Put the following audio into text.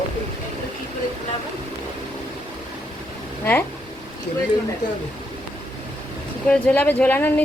হ্যাঁ, কি করে ঝোলাবে? ঝোলানোর।